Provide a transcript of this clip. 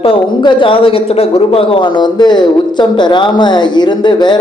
இப்போ உங்கள் ஜாதகத்தில் குரு பகவான் வந்து உச்சம் பெறாமல் இருந்து வேற